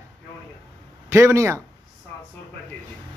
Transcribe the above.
फेवनिया। 700 रुपए केजी।